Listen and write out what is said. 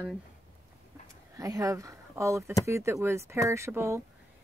I have all of the food that was perishable.